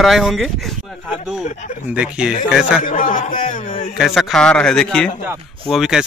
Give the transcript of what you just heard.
रहे होंगे। देखिए कैसा कैसा खा रहा है, देखिए वो अभी कैसा।